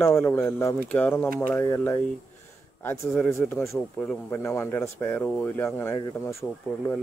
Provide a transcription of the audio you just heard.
Available. എല്ലാം മിക്കവാറും നമ്മളെ എല്ലാ ഈ ആക്സസറീസ് കിട്ടുന്ന ഷോപ്പുകളും പിന്നെ വണ്ടിയുടെ സ്പെയർ ഓയിൽ അങ്ങനെ കിട്ടുന്ന ഷോപ്പുകളിലും.